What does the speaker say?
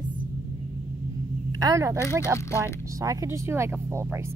I don't know, there's like a bunch, so I could just do like a full bracelet.